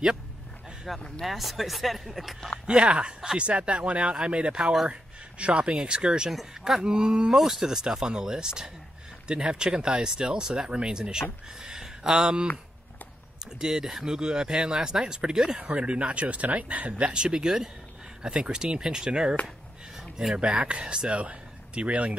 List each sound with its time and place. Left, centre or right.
0.9 s speech: centre
2.6 s speech: right
7.3 s speech: centre
13.6 s speech: centre
15.7 s speech: right
17.0 s speech: right
20.0 s a sound: centre
20.3 s speech: right